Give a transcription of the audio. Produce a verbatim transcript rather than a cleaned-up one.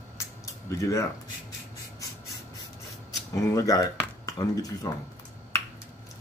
Look at that. Oh, I got it. Let me get you some.